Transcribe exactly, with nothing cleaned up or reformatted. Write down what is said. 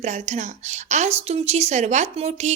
प्रार्थना. आज तुमची सर्वात मोठी.